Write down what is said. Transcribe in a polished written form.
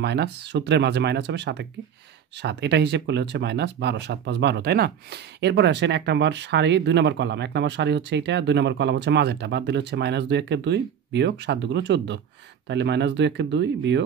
Minus, সূত্রের মাঝে minus হবে 7 1 7, এটা হিসেব করলে হচ্ছে -12, 7 5 12, তাই না? এরপরে আসেন 1 নম্বর সারি 2 নম্বর কলাম, 1 নম্বর সারি হচ্ছে এইটা, 2 নম্বর কলাম হচ্ছে মাঝেরটা, বাদ দিলে হচ্ছে -2 1 2 বিয়োগ 7 দুগুণ 14, তাহলে -2 1 2 বিয়োগ।